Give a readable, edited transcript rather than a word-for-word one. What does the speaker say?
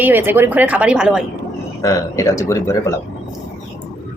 এই হয়েছে, গরিব ঘরের খাবারই ভালো হয়। হ্যাঁ, এটা হচ্ছে গরিব ঘরের পোলাও।